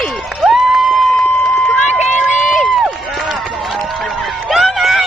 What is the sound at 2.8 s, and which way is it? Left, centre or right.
Run, centre.